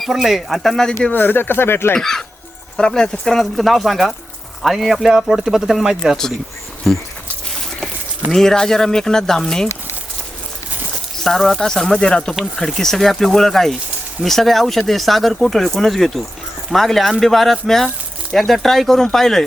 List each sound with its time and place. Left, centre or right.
0.0 s speech: centre
1.1 s speech: left
2.0 s speech: centre
8.3 s speech: centre
11.2 s speech: centre